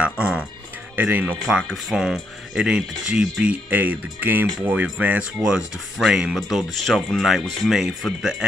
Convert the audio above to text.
It ain't no Pocketfone, it ain't the GBA. The Game Boy Advance was the frame, although the Shovel Knight was made for the